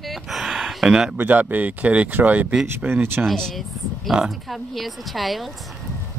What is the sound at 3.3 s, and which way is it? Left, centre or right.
Speech, centre.